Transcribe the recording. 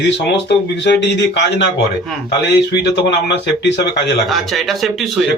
যদি সমস্ত বিষয়টি যদি কাজ না করে, তাহলে এই সুইচটা তখন আপনার সেফটি হিসাবে কাজে লাগবে। আচ্ছা, এটা সেফটি সুইচ।